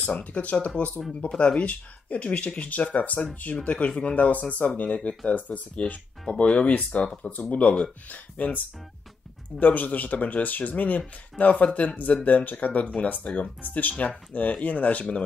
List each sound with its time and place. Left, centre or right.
0.1 s speech: left
9.6 s speech: left